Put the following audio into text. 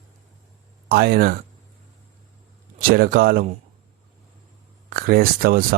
ఆయన చిరకాలము క్రైస్తవ.